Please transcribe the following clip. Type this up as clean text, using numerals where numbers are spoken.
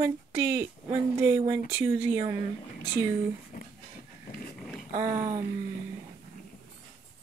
When they went to the.